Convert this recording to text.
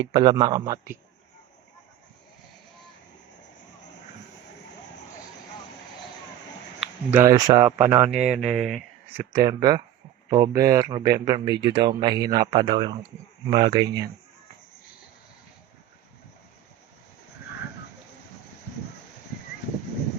Pala mga kamatik. Dahil sa panahon ngayon eh, September, October, November, medyo daw mahina pa daw yung mga ganyan.